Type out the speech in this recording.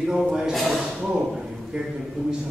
Roma est Scopri, che alcuni.